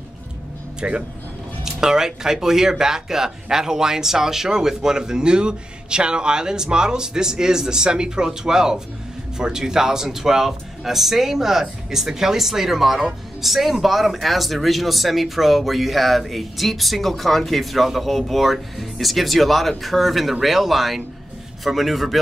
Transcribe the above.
Okay, go. All right, Kaipo here, back at Hawaiian South Shore with one of the new Channel Islands models. This is the Semi-Pro 12 for 2012. It's the Kelly Slater model. Same bottom as the original Semi-Pro, where you have a deep single concave throughout the whole board. This gives you a lot of curve in the rail line for maneuverability.